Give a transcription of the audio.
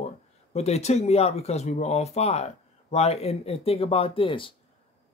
But they took me out because we were on fire, right? And think about this.